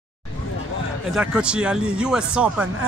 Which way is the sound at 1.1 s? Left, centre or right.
Centre.